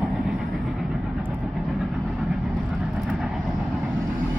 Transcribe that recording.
(no speech)